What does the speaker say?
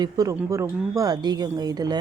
ரொம்ப ரொம்ப அதிகங்க இதில்.